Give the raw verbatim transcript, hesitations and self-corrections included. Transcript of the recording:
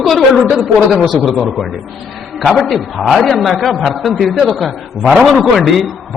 వాళ్ళు ఉంటే అది పూర్వజన్మ సుకృతం అనుకోండి. కాబట్టి భార్య అన్నాక భర్తను తిడితే అదొక వరం అనుకోండి.